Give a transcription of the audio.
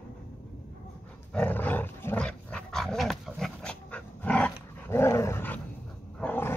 (no speech)